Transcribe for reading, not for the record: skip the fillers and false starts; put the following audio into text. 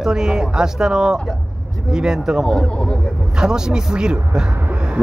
当に明日のイベントがもう楽しみすぎる。